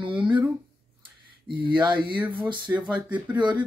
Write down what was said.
Número, e aí você vai ter prioridade.